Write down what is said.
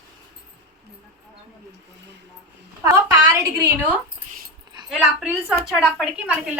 Parrot green, ఇలా ప్రిల్స్ వచ్చేటప్పటికి మనకి.